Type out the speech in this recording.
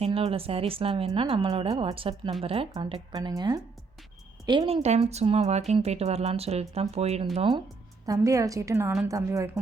உள்ள சாரீஸ்லாம் வேணுன்னா நம்மளோட வாட்ஸ்அப் நம்பரை காண்டாக்ட் பண்ணுங்கள். ஈவினிங் டைம் சும்மா வாக்கிங் போயிட்டு வரலான்னு சொல்லிட்டு தான் போயிருந்தோம். தம்பி அழைச்சிக்கிட்டு நானும் தம்பி ஒய்ஃபும்.